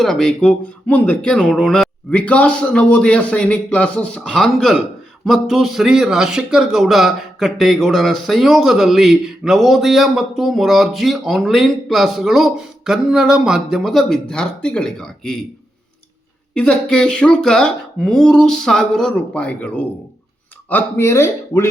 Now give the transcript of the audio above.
ಇರಬೇಕು. ಮುಂದಕ್ಕೆ ನೋಡೋಣ. ವಿಕಾಸ್ ನವೋದಯ ಸೈನಿಕ್ ಕ್ಲಾಸಸ್ ಹಾನಗಲ್ ಮತ್ತು ಶ್ರೀ ರಾಜಶೇಖರ್ ಗೌಡ ಕಟ್ಟೇಗೌಡರ ಸಂಯೋಗದಲ್ಲಿ ನವೋದಯ ಮತ್ತು ಮೊರಾರ್ಜಿ ಆನ್ಲೈನ್ ಕ್ಲಾಸ್ಗಳು ಕನ್ನಡ ಮಾಧ್ಯಮದ ವಿದ್ಯಾರ್ಥಿಗಳಿಗಾಗಿ. ಇದಕ್ಕೆ ಶುಲ್ಕ 3000 ರೂಪಾಯಿಗಳು. ಆತ್ಮೀಯರೇ, ಉಳಿ.